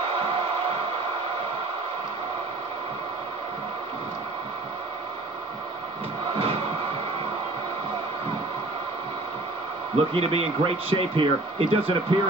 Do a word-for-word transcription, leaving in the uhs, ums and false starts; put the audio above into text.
Looking to be in great shape here. It doesn't appear.